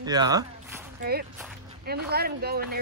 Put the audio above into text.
Yeah. Right? And we let them go, and they